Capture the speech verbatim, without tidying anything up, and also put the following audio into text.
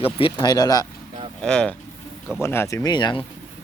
ก็ปิดให้แล้วล่ะ ครับ เออ ก็บ่น่าสิมีหยัง